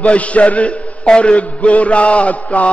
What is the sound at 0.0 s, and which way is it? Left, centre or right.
Mantra, left.